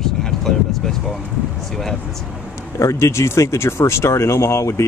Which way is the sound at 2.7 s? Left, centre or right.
Left.